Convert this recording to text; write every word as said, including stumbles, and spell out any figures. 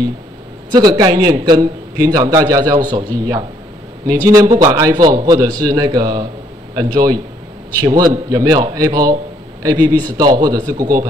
这个概念跟平常大家在用手机一样，你今天不管 iPhone 或者是那个 Android，请问有没有 Apple A P P Store 或者是 Google？